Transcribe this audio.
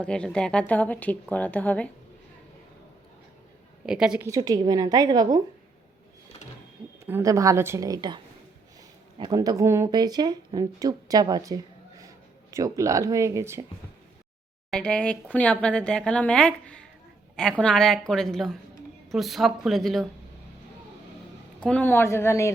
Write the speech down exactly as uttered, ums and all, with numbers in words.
এটা দেখাতে হবে, ঠিক করাতে হবে। এর কাছে কিছু টিকবে না, তাই তো বাবু? আমাদের ভালো ছেলে এটা। এখন তো ঘুমও পেয়েছে, চুপচাপ আছে, চোখ লাল হয়ে গেছে। এটা এক্ষুনি আপনাদের দেখালাম এক, এখন আর এক করে দিল, পুরো সব খুলে দিল, কোনো মর্যাদা নেই।